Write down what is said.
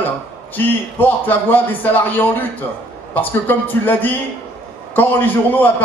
Qui porte la voix des salariés en lutte. Parce que comme tu l'as dit, quand les journaux